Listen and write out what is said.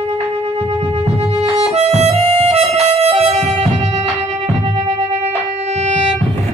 (no speech)